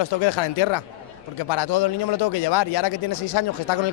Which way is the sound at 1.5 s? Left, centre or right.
Left.